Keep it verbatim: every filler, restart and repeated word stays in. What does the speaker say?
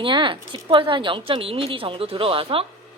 그냥 지퍼에서 한 영 점 이 밀리미터 정도 들어와서.